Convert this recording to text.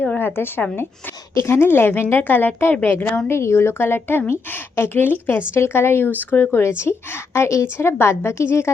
ওর হাতের সামনে। এখানে ল্যাভেন্ডার কালারটা আর ব্যাকগ্রাউন্ডের ইয়েলো কালারটা আমি acrylic pastel colour use করে করেছি। আর এছাড়া বাদবাকি যে